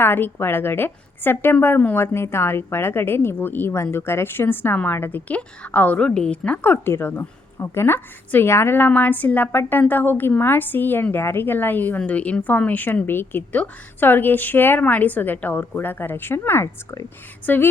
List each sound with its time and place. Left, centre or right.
0.0 s a woman's voice: left
5.3 s a woman's voice: centre